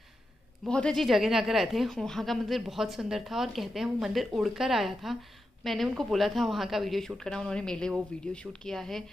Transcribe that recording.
बहुत अच्छी जगह जाकर आए थे, वहाँ का मंदिर बहुत सुंदर था और कहते हैं वो मंदिर उड़कर आया था। मैंने उनको बोला था वहाँ का वीडियो शूट करना, उन्होंने मेरे लिए वो वीडियो शूट किया है।